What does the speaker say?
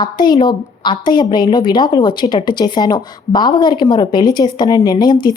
అత్తయ్య బ్రెయిన్లో విడాకులు వచ్చేటట్టు చేశాను. బావగారికి మరో పెళ్లి చేస్తానని నిర్ణయం.